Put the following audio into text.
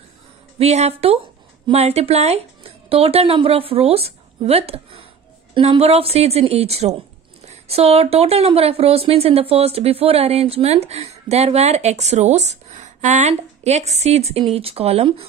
We have to multiply total number of rows with number of seeds in each row. So total number of rows means in the first before arrangement there were x rows and x seeds in each column.